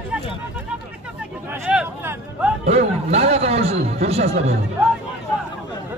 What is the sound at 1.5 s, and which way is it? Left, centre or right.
Speech, centre.